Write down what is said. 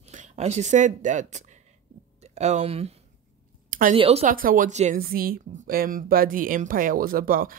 And she said that, and he also asked her what Gen Z Baddie Empire was about.